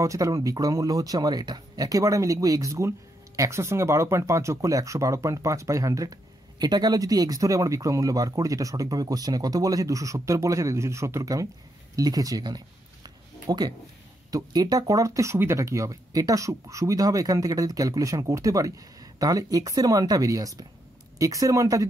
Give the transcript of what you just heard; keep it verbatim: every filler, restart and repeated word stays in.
হচ্ছে, তাহলে বিক্রয় মূল্য হচ্ছে আমার এটা। একেবারে আমি লিখবো এক্স গুণ একশোর সঙ্গে বারো পয়েন্ট পাঁচ যোগ করলে একশো বারো পয়েন্ট পাঁচ বাই হান্ড্রেড। এটা গেল যদি এক্স ধরে আমার বিক্রয় মূল্য বার করি, যেটা সঠিকভাবে কোশ্চেনে কত বলেছে, দুশো সত্তর বলেছে, তাই দুশো সত্তরকে আমি লিখেছি এখানে। ওকে, তো এটা করার সুবিধাটা কী হবে? এটা সুবিধা হবে এখান থেকে এটা যদি ক্যালকুলেশন করতে পারি তাহলে এক্সের মানটা বেরিয়ে আসবে। এক্সের মানটা যদি